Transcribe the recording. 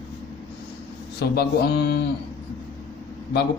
So bago